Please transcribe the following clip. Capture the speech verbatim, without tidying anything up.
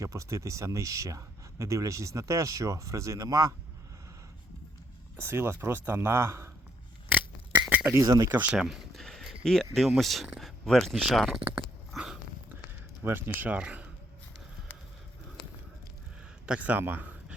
Опуститися нижче, не дивлячись на те, що фрези нема, силос просто нарізаний ковшем. І дивимось верхній шар. Верхній шар. Так само.